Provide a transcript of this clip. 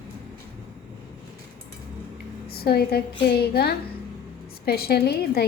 So ಇದಕ್ಕೆ ಈಗ specially.